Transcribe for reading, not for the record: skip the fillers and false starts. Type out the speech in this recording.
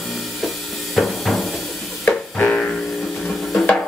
(no speech)